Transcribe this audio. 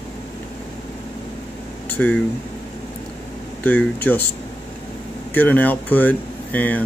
To do just get an output and